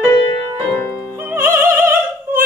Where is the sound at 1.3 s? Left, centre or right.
Right.